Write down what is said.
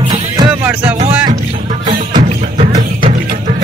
ए master साहब, वो है।